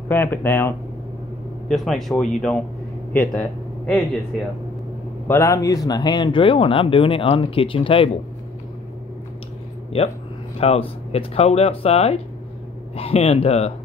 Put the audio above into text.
Clamp it down. Just make sure you don't hit the edges here. But I'm using a hand drill and I'm doing it on the kitchen table. Yep, because it's cold outside and